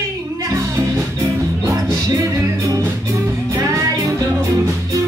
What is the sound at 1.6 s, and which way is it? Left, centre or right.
Music, right.